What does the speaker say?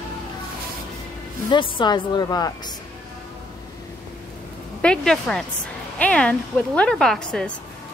This size litter box. Big difference. And with litter boxes,